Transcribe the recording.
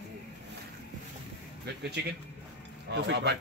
Good, good chicken. Oh, wow,